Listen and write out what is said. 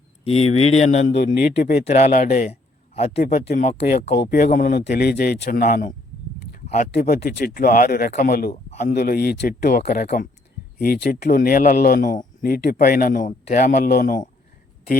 ఈ వీడియో నందు నీటిపై త్రేలాడే అత్తిపత్తి మొక్క యొక్క ఉపయోగములను తెలియజేయుచున్నాను. అత్తిపత్తి చెట్లు 6 రకములు. అందులో ఈ చెట్టు ఒక రకం. ఈ చెట్లు నీళ్ళల్లోనూ, నీటిపైనను, తేమల్లోనూ.